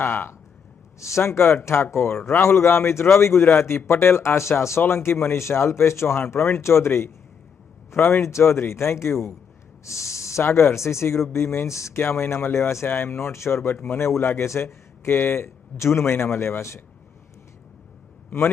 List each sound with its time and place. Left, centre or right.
0.0 s speech: left
0.9 s speech: left
4.8 s speech: left
6.6 s speech: left
7.9 s a man's voice: left
8.2 s speech: left
9.8 s speech: left
11.9 s speech: left